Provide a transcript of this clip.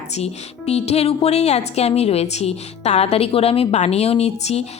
পিঠের উপরেই আজকে আমি রয়েছি, তাড়াতাড়ি করে আমি বানিয়েও নিচ্ছি।